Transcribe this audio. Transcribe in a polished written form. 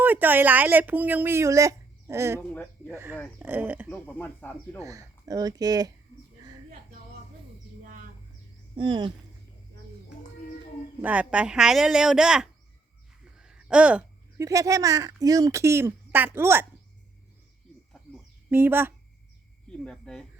ยจ่อยหลายเลยพุงยังมีอยู่เลย เออ ลงเลยเยอะเลย เออ ลงประมาณ3 กิโลละ โอเค ได้ไปหายเร็วๆเด้อ เออ พี่เพชรให้มา ยืมครีมตัดลวด ครีมตัดลวด มีปะ ครีมแบบใด